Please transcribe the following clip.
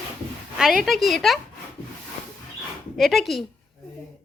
আর এটা কি? এটা এটা কি?